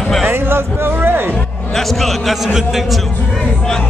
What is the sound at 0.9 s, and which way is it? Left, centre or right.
Music, right.